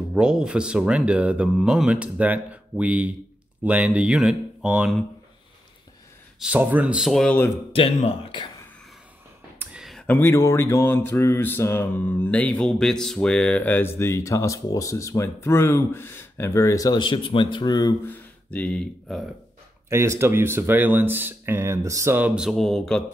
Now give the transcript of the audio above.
Roll for surrender the moment that we land a unit on sovereign soil of Denmark. And we'd already gone through some naval bits where, as the task forces went through and various other ships went through, the ASW surveillance and the subs all got